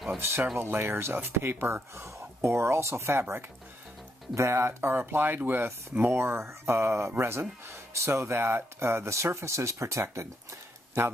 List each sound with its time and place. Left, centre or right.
0.2 s speech: right